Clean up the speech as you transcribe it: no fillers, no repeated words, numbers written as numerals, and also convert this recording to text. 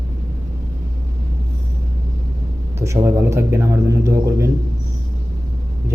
তো সবাই ভালো থাকবেন, আমার জন্য দোয়া করবেন।